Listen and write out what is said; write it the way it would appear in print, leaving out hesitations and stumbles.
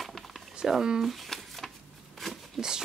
Some.